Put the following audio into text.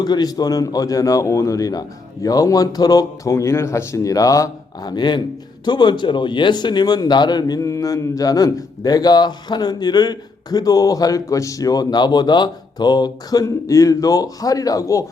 그리스도는 어제나 오늘이나 영원토록 동일하시니라. 아멘. 두 번째로 예수님은 나를 믿는 자는 내가 하는 일을 그도 할 것이요 나보다 더 큰 일도 하리라고.